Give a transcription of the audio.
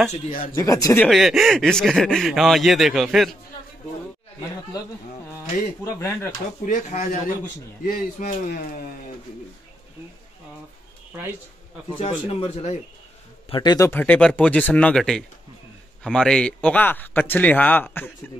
दिक्कत दियो ये इसके। हाँ ये देखो फिर मैंने मतलब पूरा ब्रांड रखा, सब पूरे खाया जा रहे हैं, कुछ नहीं है ये इसमें। प्राइस 85 नंबर चला है। फटे तो फटे पर पोजीशन ना घटे हमारे ओका कच्छली। हाँ।